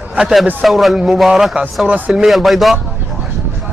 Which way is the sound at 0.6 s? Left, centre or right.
Centre.